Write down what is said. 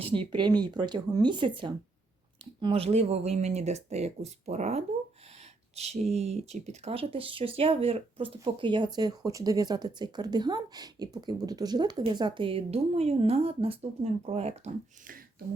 Прямій протягом місяця. Можливо, ви мені дасте якусь пораду чи підкажете щось. Я просто поки я це хочу дов'язати цей кардиган, і поки буду ту жилетку в'язати, думаю над наступним проектом. Тому